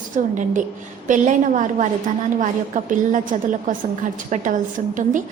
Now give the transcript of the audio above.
ఉండండి. పెళ్ళైన వారు వారి ధనాన్ని వారి యొక్క పిల్లల చదువుల కోసం ఖర్చు పెట్టవలసి ఉంటుంది.